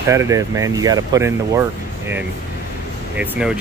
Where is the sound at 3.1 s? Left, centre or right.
Centre.